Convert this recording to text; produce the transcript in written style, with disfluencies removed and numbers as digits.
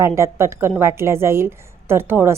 भांड्यात पटकन वाटल्या जाईल. तर थोडं.